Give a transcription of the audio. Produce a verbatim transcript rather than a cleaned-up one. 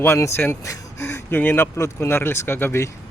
one cent yung in-upload ko na reels kagabi.